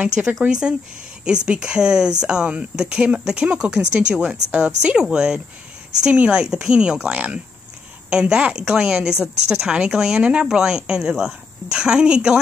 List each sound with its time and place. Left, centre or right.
0.0 s speech: centre